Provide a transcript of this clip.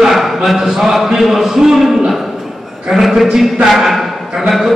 Baca salawat li Rasulillah karena kecintaan, karena.